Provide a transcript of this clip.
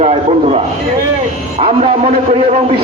বন্ধুরা, আমরা মনে করি এবং।